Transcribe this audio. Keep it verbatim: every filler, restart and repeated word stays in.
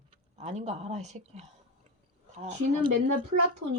아닌 거 알아, 이 새끼야. 다 쥐는 맨날 플라톤.